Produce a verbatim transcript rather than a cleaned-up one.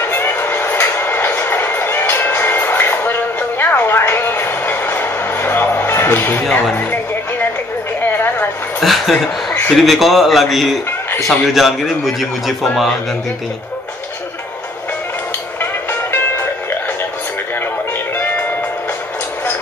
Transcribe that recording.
Beruntungnya awak nih. Beruntungnya awak nih. Udah jadi nanti kegeeran lagi. Jadi Beko lagi sambil jalan gini muji-muji Foma Gantintinya. Dan nggak hanya aku sendiri yang nemenin.